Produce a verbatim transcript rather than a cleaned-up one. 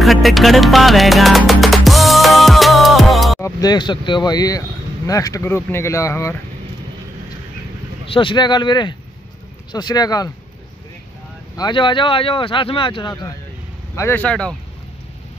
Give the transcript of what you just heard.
खटकड़ पावेगा। आप देख सकते हो भाई, नेक्स्ट ग्रुप निकला हमारा। सत श्री अकाल वीरे, सत श्री अकाल। आ जाओ आ जाओ आ जाओ, साथ में आ जाओ, साथ में आ जाओ, साइड आओ।